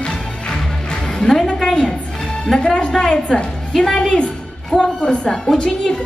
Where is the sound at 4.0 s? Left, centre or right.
Left.